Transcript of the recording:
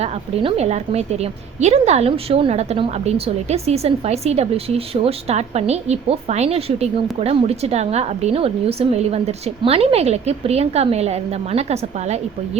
அப்படின்னும் எல்லாருக்குமே தெரியும். இருந்தாலும் ஷோ நடத்தணும் அப்படின்னு சொல்லிட்டு season 5 CWC show start பண்ணி இப்போ ஃபைனல் ஷூட்டிங்கும் கூட முடிச்சிட்டாங்க அப்படின்னு ஒரு நியூஸும் வெளிவந்துருச்சு. மணிமேகலைக்கு பிரியங்கா மேல இருந்த மனக்கசப்பால இப்போ